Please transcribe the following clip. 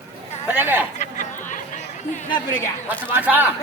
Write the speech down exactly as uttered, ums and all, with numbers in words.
பிறகு என்ன பிறகு? பத்து மாசம்.